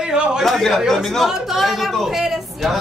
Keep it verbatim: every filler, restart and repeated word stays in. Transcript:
Gracias, terminó. No todas las mujeres sí.